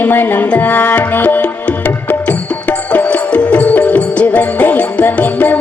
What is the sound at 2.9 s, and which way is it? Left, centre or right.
Music, centre.